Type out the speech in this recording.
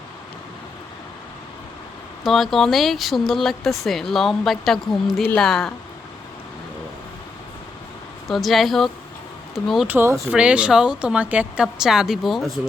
তোমাকে অনেক সুন্দর লাগতেছে, লম্বা একটা ঘুম দিলা। তো যাই হোক, তুমি উঠো, ফ্রেশ হও, তোমাকে এক কাপ চা দিব।